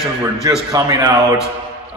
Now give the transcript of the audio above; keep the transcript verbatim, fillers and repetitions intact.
Were just coming out.